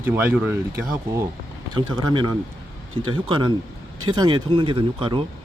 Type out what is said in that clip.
지금 완료를 이렇게 하고 장착을 하면은 진짜 효과는 최상의 성능 개선 효과로.